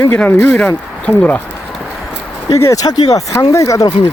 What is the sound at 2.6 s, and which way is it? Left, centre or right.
Speech, left.